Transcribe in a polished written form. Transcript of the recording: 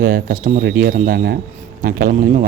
Customer ரெடியாக இருந்தாங்க. நான் கிளம்புனதுமே.